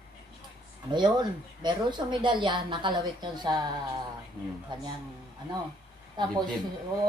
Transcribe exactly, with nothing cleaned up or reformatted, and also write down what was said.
Ano yun? Meron sa medalya, nakalawit yun sa Hmm. kanyang ano. Tapos, Dibdib. Oo.